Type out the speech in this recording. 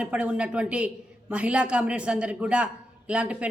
పడి ఉన్నటువంటి మహిళా కామ్రేడ్స్ అందరికి కూడా ఇలాంటి.